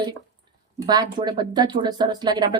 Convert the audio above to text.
ભાત જોડે, બધા જોડે સરસ લાગે. આપણે.